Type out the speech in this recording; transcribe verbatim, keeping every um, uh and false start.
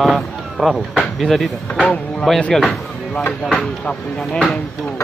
Perahu? Bisa dihitung? Oh, mulai, banyak sekali. Mulai dari saya punya nenek itu.